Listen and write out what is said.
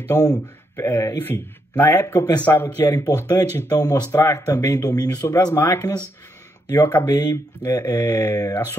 Então, enfim, na época eu pensava que era importante, então, mostrar também domínio sobre as máquinas, e eu acabei